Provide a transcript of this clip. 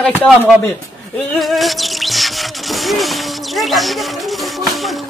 কাটতাম হবে।